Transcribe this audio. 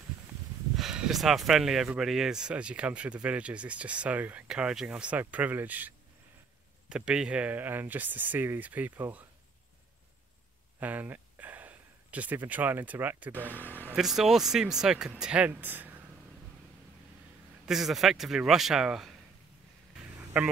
Just how friendly everybody is as you come through the villages, it's just so encouraging. I'm so privileged to be here and just to see these people and just even try and interact with them. They just all seem so content. This is effectively rush hour. I remember